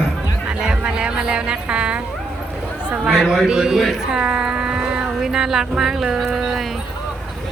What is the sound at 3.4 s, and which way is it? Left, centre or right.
Speech, centre.